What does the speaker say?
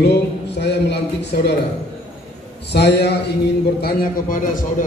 Sebelum saya melantik saudara, saya ingin bertanya kepada saudara.